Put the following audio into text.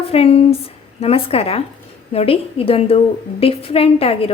Friends, ನಮಸ್ಕಾರ. ನೋಡಿ, ಇದೊಂದು ಡಿಫ್ರೆಂಟ್ ಆಗಿರೋ.